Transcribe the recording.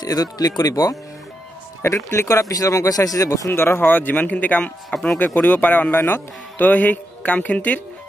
এইটোত ক্লিক কৰিব। এইটোত ক্লিক কৰাৰ পিছত আপোনালোকে চাইছে যে বসুন্ধৰাৰ সহায়ত যিমানখিনি কাম আপোনালোকে কৰিব পাৰে অনলাইনত, তো সেই কামখিনিৰ।